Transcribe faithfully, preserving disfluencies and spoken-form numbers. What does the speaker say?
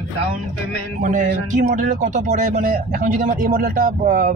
Down payment মানে কি মডেলে কত পড়ে, মানে এখন যদি আমার এই মডেলটা।